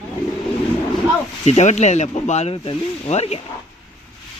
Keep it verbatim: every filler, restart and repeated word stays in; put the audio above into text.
చిట్టవట్లేదు లేప్ప, బాగా అవుతుంది ఊరికే.